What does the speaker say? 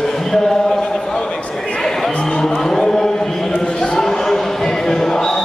Wieder die Junioren gegen.